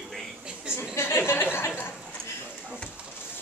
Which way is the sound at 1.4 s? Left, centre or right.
Left.